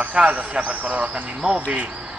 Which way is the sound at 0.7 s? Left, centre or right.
Right.